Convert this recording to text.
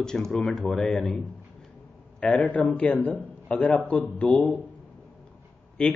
कुछ इम्प्रूवमेंट हो रहा है या नहीं। एरर टर्म के अंदर अगर आपको दो एक।